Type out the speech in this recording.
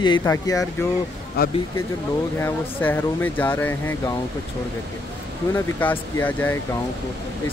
यही था कि यार जो अभी के जो लोग हैं वो शहरों में जा रहे हैं गाँव को छोड़ करके, क्यों ना विकास किया जाए गाँव को।